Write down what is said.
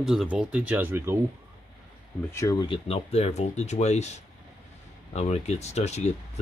To the voltage as we go, make sure we're getting up there voltage wise, and when it starts to get